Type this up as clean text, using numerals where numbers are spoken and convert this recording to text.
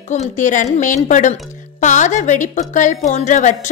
திறன் மேம்படும். பாத வெடிப்புகள் போன்றவற்றை.